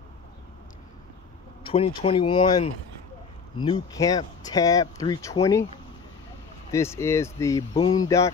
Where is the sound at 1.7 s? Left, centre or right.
Centre.